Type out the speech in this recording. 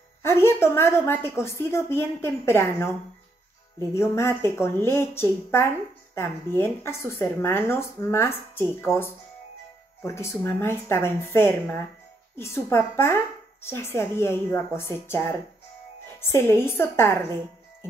Había tomado mate cocido bien temprano. Le dio mate con leche y pan también a sus hermanos más chicos, porque su mamá estaba enferma y su papá ya se había ido a cosechar. Se le hizo tarde.